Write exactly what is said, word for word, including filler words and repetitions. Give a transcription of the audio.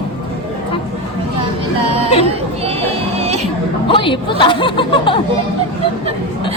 감사합니다. 어, 예쁘다.